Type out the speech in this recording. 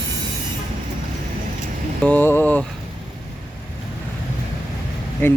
So, yun.